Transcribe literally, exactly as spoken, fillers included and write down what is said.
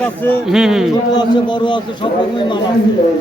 আছে, ছোট আছে, বড় আছে, সব রকমের মাল আছে।